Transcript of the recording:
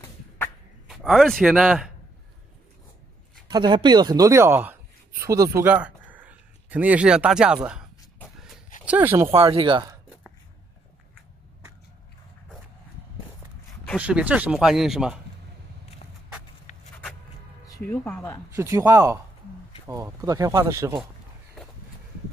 而且呢，他这还备了很多料啊，粗的竹竿，肯定也是想搭架子。这是什么花？这个不识别，这是什么花？你认识吗？菊花吧。是菊花哦。哦，不到开花的时候。